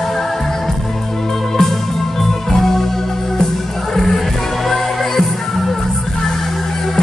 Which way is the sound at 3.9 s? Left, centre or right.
Centre.